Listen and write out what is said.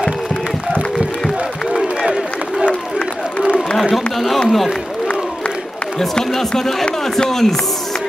Ja, kommt dann auch noch. Jetzt kommt erstmal der Emma zu uns.